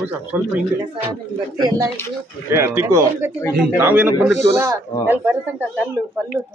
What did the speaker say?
ಸ್ವಲ್ಪ ಹಿಂದೆ. ಇಲ್ಲ ಸರ್, ನಿಮ್ಗೆ ಗೊತ್ತೇ ಎಲ್ಲ ಇದು. ಏ ತಿಕ್ಕು, ನಾವೇನಕ್ಕೆ ಬಂದಿರ್ತೀವಲ್ಲ. ಅಲ್ಲಿ ಬರೋ ತನಕ ಕಲ್ಲು ಪಲ್ಲು.